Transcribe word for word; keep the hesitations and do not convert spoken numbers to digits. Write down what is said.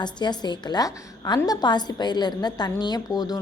ஜாஸ்தியாக சேர்க்கலை. அந்த பாசிப்பயிரில் இருந்த தண்ணியே போதும்.